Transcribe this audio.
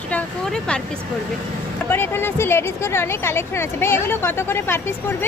টাকা করে per piece পড়বে। তারপরে এখানে আছে লেডিস ঘরের অনেক কালেকশন আছে। ভাই, এগুলো কত করে পার পিস পড়বে?